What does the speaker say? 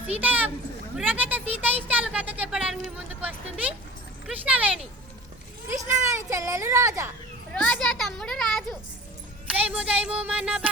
సీత బుర్రకథ సీత ఇష్టాలు కథ చెప్పడానికి మీ ముందుకు వస్తుంది కృష్ణవేణి. కృష్ణవేణి చెల్లెలు రోజా, రోజా తమ్ముడు రాజు. జైము జైము మన.